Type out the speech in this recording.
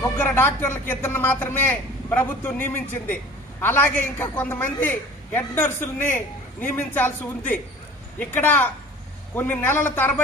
ముగ్గురు డాక్టర్లకి ఇద్దరిని మాత్రమే ప్రభుత్వం నియమించింది. అలాగే ఇంకా కొంతమంది హెడ్ నర్సుల్ని నియమించాల్సి ఉంది. ఇక్కడ కొన్ని నెలల తరబడి.